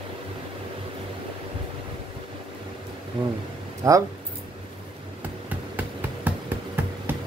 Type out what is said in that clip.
अब।